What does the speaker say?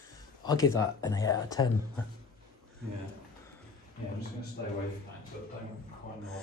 I'll give that an 8 out of 10. Yeah, I'm just going to stay away from that because I don't quite know.